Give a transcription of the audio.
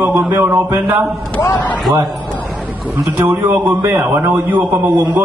Wagombea wanaopenda watu, mtuteuliwe wagombea wanaojua kwamba uongozi.